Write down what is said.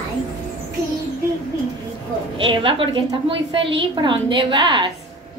Eva, ¿por qué estás muy feliz? ¿Para dónde vas?